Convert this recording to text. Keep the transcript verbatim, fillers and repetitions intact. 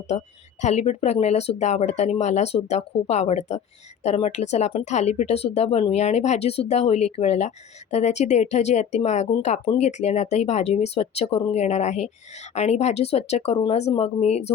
होतं. थालीपीठ प्रज्ञेलासुद्धा आवडतं आणि मलासुद्धा खूप आवडतं. तर म्हटलं चला आपण थालीपीठंसुद्धा बनवूया आणि भाजीसुद्धा होईल एक वेळेला. तर त्याची देठं जी आहेत ती मागून कापून घेतली आणि आता ही भाजी मी स्वच्छ करून घेणार आहे. आणि भाजी स्वच्छ करूनच मग मी.